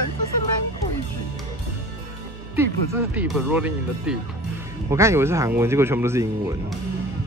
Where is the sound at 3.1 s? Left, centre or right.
Centre.